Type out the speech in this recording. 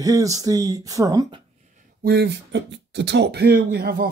Here's the front, with at the top here we have our